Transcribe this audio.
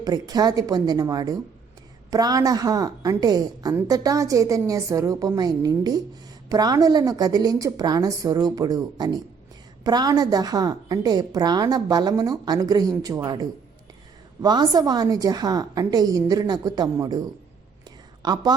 ప్రఖ్యాతి పొందినవాడు. ప్రాణః అంటే అంతటా చైతన్య స్వరూపమై నిండి ప్రాణులను కదిలించు ప్రాణస్వరూపుడు అని. ప్రాణదహ అంటే ప్రాణ బలమును అనుగ్రహించువాడు. వాసవానుజః అంటే ఇంద్రునకు తమ్ముడు.